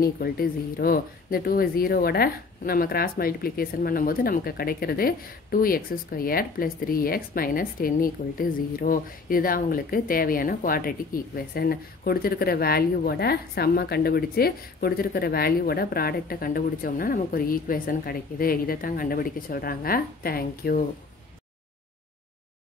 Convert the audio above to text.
Equal to 0. இந்த 2 ஜீரோவோட நம்ம cross multiplication பண்ணும்போது நமக்கு கிடைக்கிறது 2x square plus 3x minus 10 equal to 0. இதுதான் உங்களுக்கு தேவையான குவாட்ரட்டிக் ஈக்குவேஷன். கொடுத்துருக்கிற வேல்யூவோட சம்மை கண்டுபிடிச்சு கொடுத்துருக்கிற வேல்யூவோட ப்ராடக்டை கண்டுபிடிச்சோம்னா நமக்கு ஒரு ஈக்குவேஷன் கிடைக்குது. இதை தான் கண்டுபிடிக்க சொல்கிறாங்க. Thank you.